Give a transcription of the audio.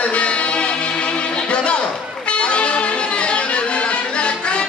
Diosdado. Ha venido un cusqueño desde la ciudad de